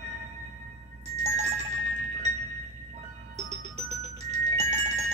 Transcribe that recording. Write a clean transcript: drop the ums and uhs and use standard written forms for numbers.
(no speech)